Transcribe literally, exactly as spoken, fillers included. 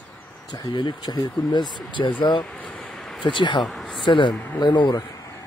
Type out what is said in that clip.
تحية لك، تحية لكل الناس تازا. فتيحه السلام، الله ينورك.